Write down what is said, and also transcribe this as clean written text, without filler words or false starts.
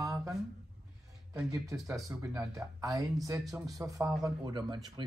Dann gibt es das sogenannte Einsetzungsverfahren oder man spricht